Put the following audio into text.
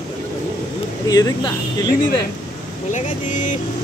अरे ये देख ना, हिली नहीं रहा। मलाइका जी।